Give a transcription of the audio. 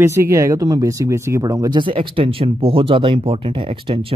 Basic ही आएगा तो मैं बेसिक बेसिक ही पढ़ाऊंगा। जैसे एक्सटेंशन बहुत ज्यादा इंपॉर्टेंट है, एक्सटेंशन।